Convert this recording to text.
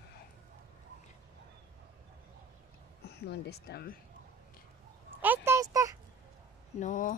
¿Dónde están? Esta. No.